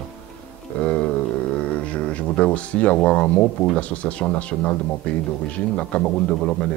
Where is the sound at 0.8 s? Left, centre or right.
Left.